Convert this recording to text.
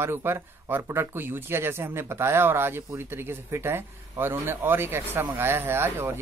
हमारे ऊपर और प्रोडक्ट को यूज किया जैसे हमने बताया, और आज ये पूरी तरीके से फिट हैं और उन्होंने और एक एक्स्ट्रा मंगाया है आज। और।